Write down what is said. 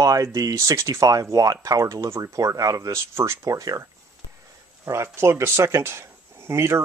The 65 watt power delivery port out of this first port here. All right, I've plugged a second meter.